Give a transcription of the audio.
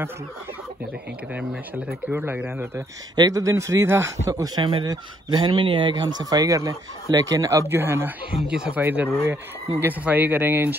ये देखें कितने माशाल्लाह से क्यूट लग रहे हैं तोते। एक दो दिन फ्री था तो उस टाइम मेरे जहन में नहीं आया कि हम सफाई कर लें, लेकिन अब जो है ना इनकी सफाई ज़रूरी है, इनकी सफाई करेंगे।